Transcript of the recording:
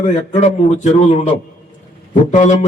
ఎక్కడ 3 చెరువులు ఉండవు. పుట్టాలమ్మ.